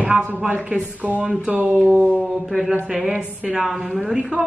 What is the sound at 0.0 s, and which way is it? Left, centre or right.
Speech, right.